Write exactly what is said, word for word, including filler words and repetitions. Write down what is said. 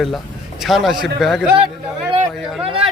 छान असे बॅग दिलेले आहे बायांना.